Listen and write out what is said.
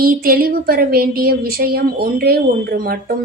நீ தெளிவு பெற வேண்டிய விஷயம் ஒன்றே ஒன்று மட்டும்.